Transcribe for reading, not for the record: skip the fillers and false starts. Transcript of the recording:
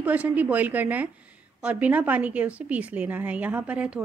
Percent ही boil करना है और बिना पानी के उसे पीस लेना है। यहाँ पर है थोड़ा।